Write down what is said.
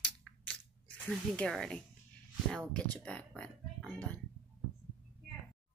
Let me get ready, and I will get you back when I'm done.